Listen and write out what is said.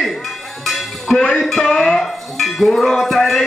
कोई तो गोरो बताए रे।